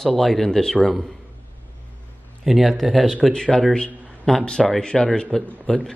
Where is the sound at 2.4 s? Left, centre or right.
Centre.